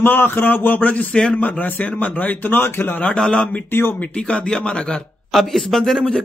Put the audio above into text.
दिमाग खराब हुआ पड़ा जी, सहन बन रहा है, सहन बन रहा है, इतना खिलारा डाला, मिट्टी और मिट्टी कर दिया हमारा घर। अब इस बंदे ने मुझे।